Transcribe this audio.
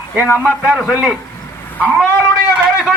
எங்க அம்மா பேரை சொல்லி, அம்மாளுடைய பேரை.